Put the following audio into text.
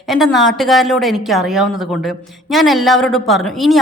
എന്റെ നാട്ടുകാരിലൂടെ എനിക്ക് അറിയാവുന്നത് കൊണ്ട് ഞാൻ എല്ലാവരോടും പറഞ്ഞു, ഇനി.